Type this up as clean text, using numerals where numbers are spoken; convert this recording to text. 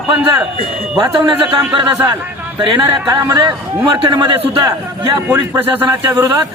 आपण जर वाचवण्याचं काम करत असाल तर येणाऱ्या काळामध्ये उमरखेडमध्ये सुद्धा या पोलीस प्रशासनाच्या विरोधात.